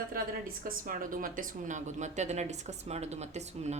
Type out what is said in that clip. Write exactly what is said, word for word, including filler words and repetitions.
ಹತ್ರ ಅದನ್ನು ಡಿಸ್ಕಸ್ ಮಾಡೋದು, ಮತ್ತೆ ಸುಮ್ಮನಾಗೋದು, ಮತ್ತೆ ಅದನ್ನು ಡಿಸ್ಕಸ್ ಮಾಡೋದು, ಮತ್ತೆ ಸುಮ್ಮನೆ.